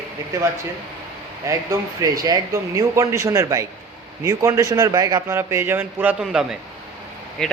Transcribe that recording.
দেখতে পাচ্ছেন একদম ফ্রেশ, একদম নিউ কন্ডিশনের বাইক। নিউ কন্ডিশনের বাইক আপনারা পেয়ে যাবেন পুরাতন দামে। এটা।